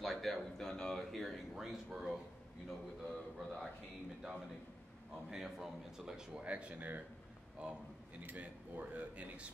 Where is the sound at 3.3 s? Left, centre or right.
Centre.